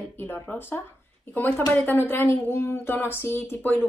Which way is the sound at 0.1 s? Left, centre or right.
Left.